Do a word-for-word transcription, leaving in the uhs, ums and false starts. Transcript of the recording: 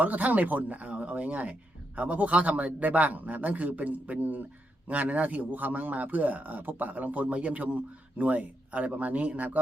กระทั่งในพลนะเอาเอาง่ายๆถามว่าพวกเขาทำอะไรได้บ้างนะนั่นคือเป็นเป็นงานในหน้าที่ของพวกเขามั้งมาเพื่อเอ่อพบปะกำลังพลมาเยี่ยมชมหน่วยอะไรประมาณนี้นะครับก็